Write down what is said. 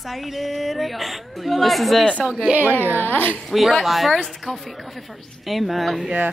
Excited. We are. This is it. So good. Yeah. We're here. We are live. First, coffee. Coffee first. Amen. Yeah.